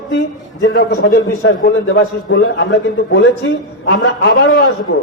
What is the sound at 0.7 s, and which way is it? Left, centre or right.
A man's voice, left.